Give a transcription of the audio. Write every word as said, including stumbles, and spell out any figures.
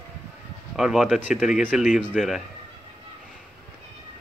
और बहुत अच्छी तरीके से लीव्स दे रहा है।